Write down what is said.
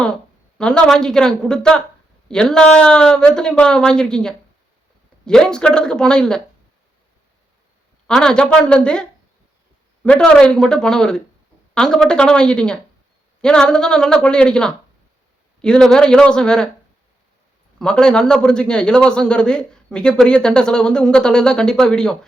நல்லா வாங்கிக்கிறாங்க. கொடுத்தா எல்லா விதத்துலையும் வாங்கியிருக்கீங்க. எய்ம்ஸ் கட்டுறதுக்கு பணம் இல்லை. ஆனால் ஜப்பான்லேருந்து மெட்ரோ ரயிலுக்கு மட்டும் பணம் வருது. அங்கே மட்டும் கடன் வாங்கிட்டீங்க. ஏன்னா அதில் தான் நல்லா கொள்ளையடிக்கலாம். இதில் வேற இலவசம் வேற. மக்களை நல்லா புரிஞ்சுக்கங்க, இலவசங்கிறது மிகப்பெரிய தண்ட செலவு வந்து உங்கள் தலையில் தான் கண்டிப்பாக விடியும்.